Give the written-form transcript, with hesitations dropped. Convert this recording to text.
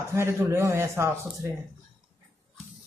हाथ मेरे धुले हुए हैं, साफ सुथरे हैं।